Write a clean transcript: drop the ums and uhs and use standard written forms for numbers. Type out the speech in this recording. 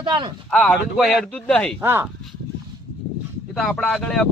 આ આડું કોઈ હેડતું જ નહીં. હા. એ તો આપણા આગળ.